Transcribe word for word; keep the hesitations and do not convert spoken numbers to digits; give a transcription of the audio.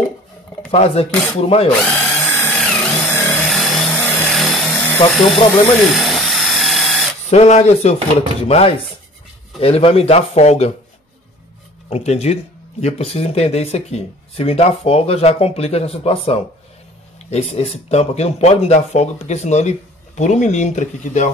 Fazer aqui o furo maior. Só que tem um problema nisso. Se eu enlarguecer o furo aqui demais, ele vai me dar folga. Entendido? E eu preciso entender isso aqui. Se me dá folga, já complica a situação. Esse, esse tampo aqui não pode me dar folga, porque senão ele, por um milímetro aqui que der uma